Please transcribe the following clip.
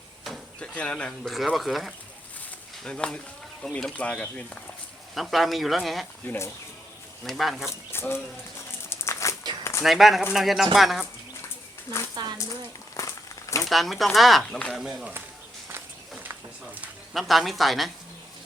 แค่นั้นนะ บะเขือบะเขือฮะ นั่นต้องมีน้ำปลากับพี่วิน น้ำปลามีอยู่แล้วไงฮะ อยู่ไหน ในบ้านครับ เออ ในบ้านนะครับนอกจากนอกบ้านนะครับ น้ำตาลด้วย น้ำตาลไม่ต้องก้า น้ำตาลไม่อร่อยไม่ชอบ น้ำตาลไม่ใส่นะ